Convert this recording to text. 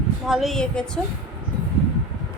ভালোই এঁকেছো।